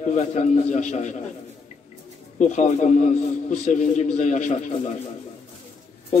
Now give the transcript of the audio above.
Bu vətənimiz yaşayıb. Bu xalqımız bu sevinci bizə yaşatdılar.